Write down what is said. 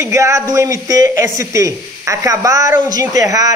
Obrigado, MTST. Acabaram de enterrar.